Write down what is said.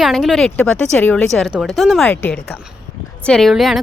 ആണെങ്കിൽ ഒരു 8-10 ചെറിയുള്ളി ചേർത്ത് കൊടുത്ത് ഒന്ന് വഴറ്റിയെടുക്കാം. ചെറിയുള്ളിയാണ്.